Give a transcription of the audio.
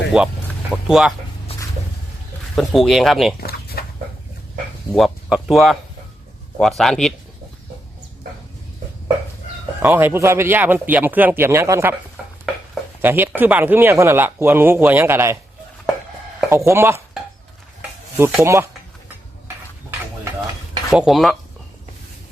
บวบบักทั่ว เพิ่นปลูกเองครับนี่ บวบบักทั่ว ปลอดสารพิษ เอาให้ผู้ซอยวิทยาเพิ่นเตรียมเครื่องเตรียมหยังก่อนครับ กะเฮ็ดคือบ้านคือเมียเพิ่นนั่นล่ะขัวหนูขัวหยังก็ได้ เอาขมบ่ สูตรขมบ่ บ่ขมเนาะ